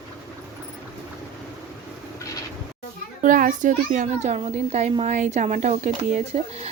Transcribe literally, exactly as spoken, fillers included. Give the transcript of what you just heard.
ওরা আজ যেহেতু প্রিয়ামের জন্মদিন, তাই মা এই জামাটা ওকে দিয়েছে।